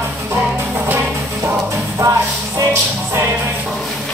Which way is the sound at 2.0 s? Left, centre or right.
Right.